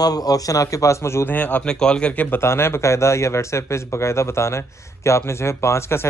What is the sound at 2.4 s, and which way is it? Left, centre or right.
Speech, left.